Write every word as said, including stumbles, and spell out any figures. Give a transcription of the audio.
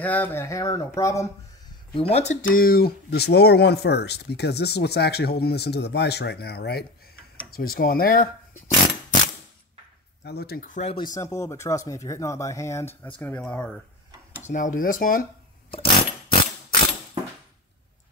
Have and a hammer, no problem. We want to do this lower one first because this is what's actually holding this into the vise right now, right? So we just go on there. That looked incredibly simple, but trust me, if you're hitting on it by hand, that's gonna be a lot harder. So now we'll do this one.